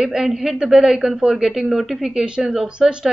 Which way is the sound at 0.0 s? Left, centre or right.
Centre.